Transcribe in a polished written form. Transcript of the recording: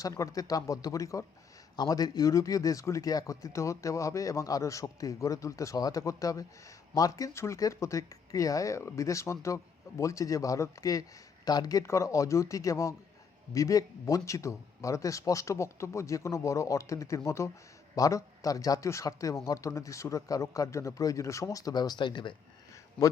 করতে ট্রাম্প বদ্ধপরিকর। আমাদের ইউরোপীয় দেশগুলিকে একত্রিত হতে হবে এবং আরও শক্তি গড়ে তুলতে সহায়তা করতে হবে। মার্কিন শুল্কের প্রতিক্রিয়ায় বিদেশ মন্ত্রক বলছে যে ভারতকে টার্গেট করা অযৌক্তিক এবং বিবেক বঞ্চিত। ভারতের স্পষ্ট বক্তব্য, যে কোনো বড় অর্থনীতির মতো ভারত তার জাতীয় স্বার্থ এবং অর্থনৈতিক সুরক্ষা রক্ষার জন্য প্রয়োজনীয় সমস্ত ব্যবস্থাই নেবে।